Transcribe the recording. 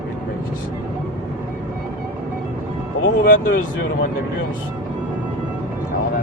Bilmek için. Babamı ben de özlüyorum anne, biliyor musun? Ama ben